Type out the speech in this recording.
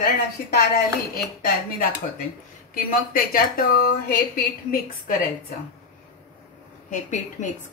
कारण अशी तार आली, एक तार मी दाखवते की मग त्याच्यात हे पीठ मिक्स करायचं. हे पीठ मिक्स.